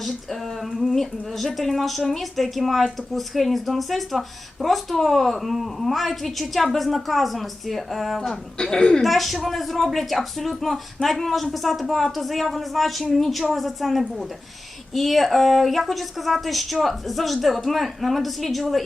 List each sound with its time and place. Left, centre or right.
0.7 s a woman's voice: centre
8.2 s speech: centre
9.0 s a woman's voice: centre